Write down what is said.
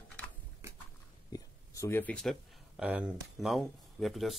Yeah. So we have fixed it, and now we have to just